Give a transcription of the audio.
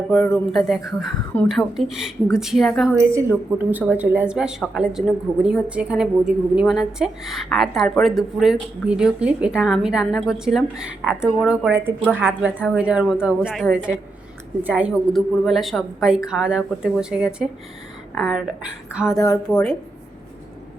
তারপর রুমটা দেখো মোটামুটি গুছিয়ে রাখা হয়েছে, লোক কুটুম সবাই চলে আসবে। আর সকালের জন্য ঘুগনি হচ্ছে এখানে, বৌদি ঘুগনি বানাচ্ছে। আর তারপরে দুপুরের ভিডিও ক্লিপ, এটা আমি রান্না করছিলাম। এত বড় কড়াইতে পুরো হাত ব্যথা হয়ে যাওয়ার মতো অবস্থা হয়েছে। যাই হোক, দুপুরবেলা সবাই খাওয়া দাওয়া করতে বসে গেছে। আর খাওয়া দাওয়ার পরে।